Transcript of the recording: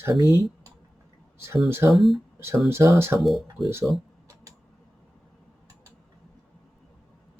32, 33, 34, 35. 그래서.